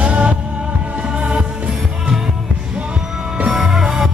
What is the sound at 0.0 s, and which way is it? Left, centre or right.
Music, right.